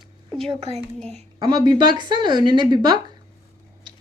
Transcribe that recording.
Yok anne. Ama bir baksana önüne bir bak.